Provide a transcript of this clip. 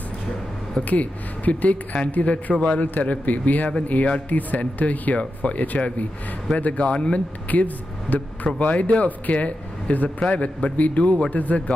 Sure. Okay, if you take antiretroviral therapy, we have an ART center here for HIV, where the government gives, the provider of care is a private, but we do what is the